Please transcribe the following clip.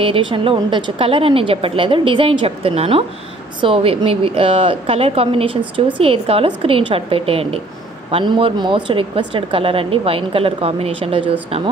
వేరియేషన్లో ఉండొచ్చు. కలర్ అని నేను చెప్పట్లేదు, డిజైన్ చెప్తున్నాను. సో మీ కలర్ కాంబినేషన్స్ చూసి ఏది కావాలో స్క్రీన్ షాట్ పెట్టేయండి. One more most requested colour అండి, వైన్ కలర్ కాంబినేషన్లో చూస్తున్నాము.